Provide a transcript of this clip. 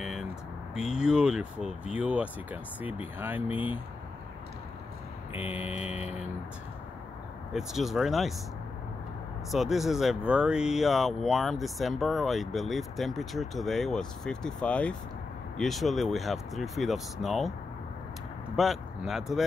And beautiful view, as you can see behind me, and it's just very nice. So this is a very warm December. I believe temperature today was 55. Usually we have 3 feet of snow, but not today.